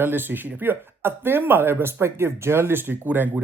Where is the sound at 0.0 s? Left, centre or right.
Right.